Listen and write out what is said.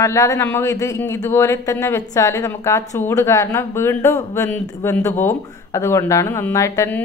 അല്ലാതെ നമ്മൾ ഇതുപോലെ തന്നെ വെച്ചാൽ നമുക്ക് ആ ചൂട് കാരണം വീണ്ടും വെന്ത് പോവും. അതുകൊണ്ടാണ് നന്നായിട്ട് തന്നെ.